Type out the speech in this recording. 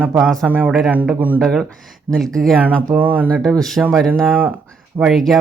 അപ്പോൾ ആ സമയം അവിടെ രണ്ട് ഗുണ്ടകൾ നിൽക്കുകയാണ്. അപ്പോൾ എന്നിട്ട് വിശ്വം വരുന്ന വഴിക്ക്.